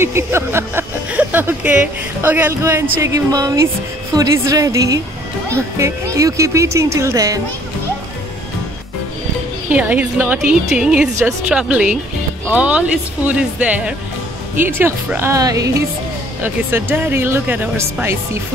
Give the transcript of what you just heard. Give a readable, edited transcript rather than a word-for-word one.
Okay, I'll go and check if mommy's food is ready. Okay, you keep eating till then. Yeah, he's not eating, he's just troubling. All his food is there. Eat your fries. Okay, so Daddy, look at our spicy food.